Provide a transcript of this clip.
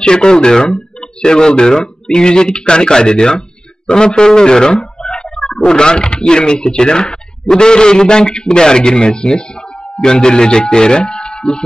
Check all diyorum. Save all diyorum. 107 tane kaydediyor. Sonra follow diyorum. Buradan 20'yi seçelim. Bu değeri 50'den küçük bir değer girmelisiniz. Gönderilecek değere. Bu.